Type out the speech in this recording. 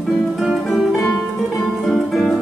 (no speech)